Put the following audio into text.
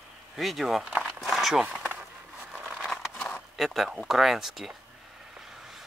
Видео в чем? Это украинский.